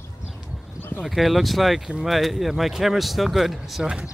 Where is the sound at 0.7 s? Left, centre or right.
Left.